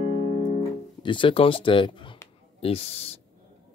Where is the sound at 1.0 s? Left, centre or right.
Left.